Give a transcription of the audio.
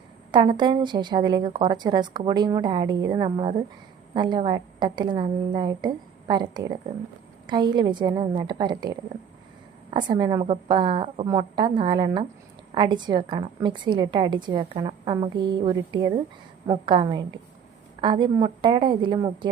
തണുത്തതിന് ശേഷം അതിലേക്ക് കുറച്ച് റസ്ക് പൊടിയും കൂടെ ആഡ് ചെയ്ത് നമ്മളത് നല്ല വട്ടത്തിൽ നന്നായിട്ട് പരത്തിയെടുക്കുന്നു. കയ്യിൽ വെച്ച് തന്നെ നന്നായിട്ട് പരത്തിയെടുക്കുന്നു. ആ സമയം നമുക്ക് മുട്ട 4 എണ്ണം അടിച്ച് വെക്കണം. മിക്സിയിലിട്ട് അടിച്ച് വെക്കണം, നമുക്ക് ഈ ഉരുട്ടിയത് മുക്കാൻ വേണ്ടി. ആദ്യം മുട്ടയുടെ ഇതിൽ മുക്കിയ.